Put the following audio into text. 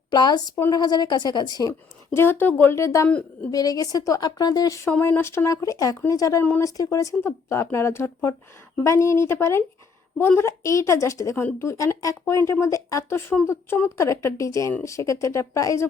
Plus 15,000-এর কাছাকাছি। যেহেতু গোল্ডের দাম বেড়ে গেছে, তো আপনাদের সময় নষ্ট না করে এখনই যারা মনস্থির করেছেন তো আপনারা ঝটফট বানিয়ে নিতে পারেন। বন্ধুরা, এইটা জাস্ট দেখুন, 2 1 পয়েন্টের মধ্যে এত সুন্দর চমৎকার একটা ডিজাইন, সেক্ষেত্রে এটা প্রাইসও।